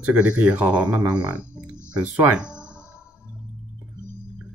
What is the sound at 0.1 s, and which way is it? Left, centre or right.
Speech, right.